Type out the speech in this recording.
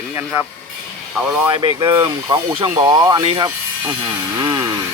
ห็นกันครับ เอารอยเบรกเดิมของอู่ช่างบออันนี้ครับ อือหือ